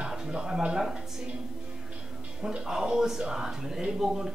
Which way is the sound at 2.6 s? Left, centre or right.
Centre.